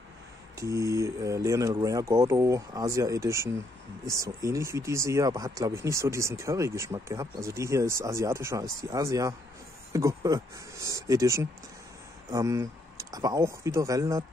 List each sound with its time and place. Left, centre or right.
0.6 s speech: centre